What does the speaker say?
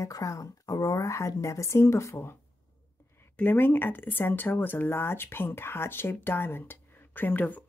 A crown Aurora had never seen before. Glimmering at the center was a large pink heart-shaped diamond, trimmed with